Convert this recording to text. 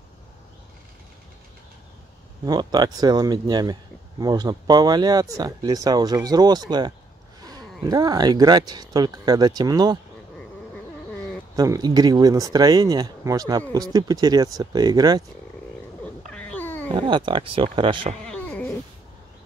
Вот так целыми днями можно поваляться, лиса уже взрослая. Да, играть только когда темно. Там игривые настроения, можно об кусты потереться, поиграть. А так все хорошо.